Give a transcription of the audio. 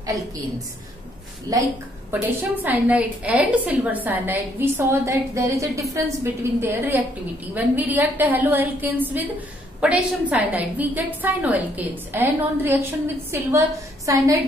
Alkanes. Like potassium cyanide and silver cyanide, we saw that there is a difference between their reactivity. When we react haloalkanes with potassium cyanide, we get cyanoalkanes, and on reaction with silver cyanide,